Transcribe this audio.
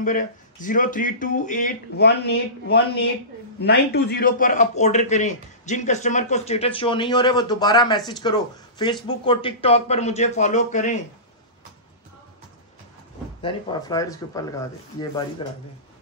Number है 03281818920 पर आप ऑर्डर करें। जिन कस्टमर को स्टेटस शो नहीं हो रहे, वो दोबारा मैसेज करो। फेसबुक और टिकटॉक पर मुझे फॉलो करें। यानी फ्लायर्स के ऊपर लगा दे, ये बारी करा दे।